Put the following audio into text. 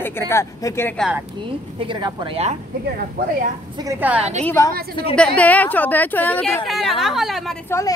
Se quiere quedar aquí, se quiere quedar por allá, se quiere quedar por allá, se quiere quedar arriba. De hecho, ya se quiere quedar abajo la Marisol.